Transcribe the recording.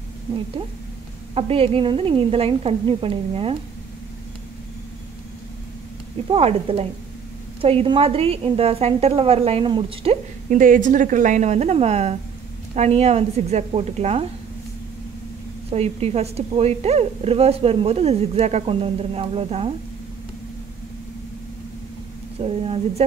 பண்ணிட்டு அப்படியே எகெயின் வந்து நீங்கள் இந்த லைன் கண்டினியூ பண்ணிடுங்க. இப்போது அடுத்த லைன். ஸோ இது மாதிரி இந்த சென்டரில் வர லைனை முடிச்சுட்டு இந்த எட்ஜில் இருக்கிற லைனை வந்து நம்ம தனியாக வந்து ஜிக்ஸாக் போட்டுக்கலாம். ஸோ இப்படி ஃபஸ்ட்டு போயிட்டு ரிவர்ஸ் வரும்போது அது ஜிக்ஸாக்காக கொண்டு வந்துருங்க, அவ்வளோதான். ஸோ நான் ஜிக்ஸாக்.